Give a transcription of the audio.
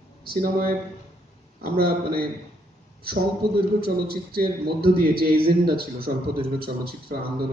সিনেমায় আমরা মানে স্বল্প দৈর্ঘ্য চলচ্চিত্রের মধ্য দিয়ে যে এজেন্ডা ছিল স্বল্প দৈর্ঘ্য চলচ্চিত্র আন্দোলন।